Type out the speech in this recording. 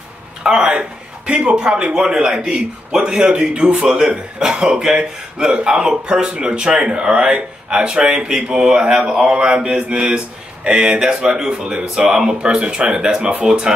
All right, people probably wonder like, D, what the hell do you do for a living? Okay, look, I'm a personal trainer, all right? I train people, I have an online business, and that's what I do for a living. So I'm a personal trainer. That's my full-time.